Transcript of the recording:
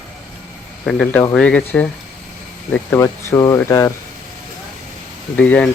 প্যান্ডেলটা হয়ে গেছে, দেখতে পাচ্ছ এটার ডিজাইন।